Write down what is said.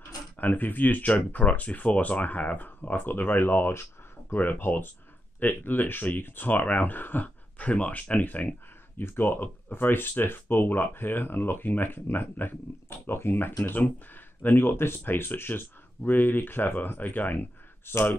And if you've used Joby products before, as I have, I've got the very large GorillaPods. It literally, you can tie it around pretty much anything. You've got a very stiff ball up here and locking mechanism. Then you've got this piece, which is really clever again. So